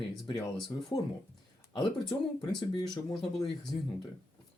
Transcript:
Зберігали свою форму, але при цьому, в принципі, щоб можна було їх зігнути.